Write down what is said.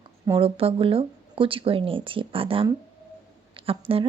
মোরব্বাগুলো কুচি করে নিয়েছি। বাদাম আপনারা।